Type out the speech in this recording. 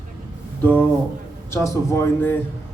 Do czasu wojny.